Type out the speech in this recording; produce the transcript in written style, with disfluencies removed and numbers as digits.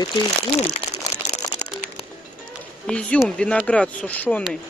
Это изюм. Изюм, виноград сушеный.